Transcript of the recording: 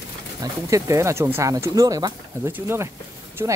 Đấy, cũng thiết kế là chuồng sàn là chữ nước này các bác, ở dưới chữ nước này. Chữ này.